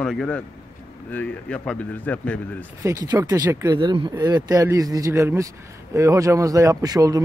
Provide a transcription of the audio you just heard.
Ona göre yapabiliriz, yapmayabiliriz. Peki, çok teşekkür ederim. Evet değerli izleyicilerimiz, hocamızla yapmış olduğumuz